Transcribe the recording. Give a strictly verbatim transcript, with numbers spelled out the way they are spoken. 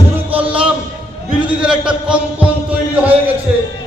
শুরু করলাম, বিরোধীদের একটা কম্পন তৈরি হয়ে গেছে।